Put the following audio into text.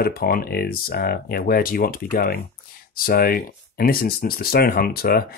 Upon is, where do you want to be going? So in this instance, the Stonehunter